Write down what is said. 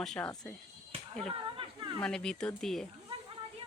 সমস্যা আছে এর মানে ভিতর দিয়ে।